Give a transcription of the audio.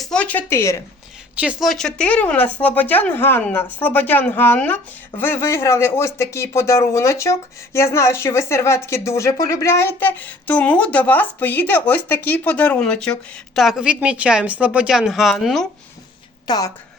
Число 4. Число 4 у нас Слободян Ганна. Слободян Ганна, ви виграли ось такий подаруночок. Я знаю, що ви серветки дуже полюбляєте, тому до вас поїде ось такий подаруночок. Так, відмічаємо Слободян Ганну. Так.